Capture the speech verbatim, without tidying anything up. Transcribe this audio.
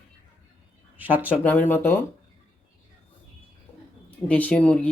সাতশো গ্রামের মতো দেশি মুরগি।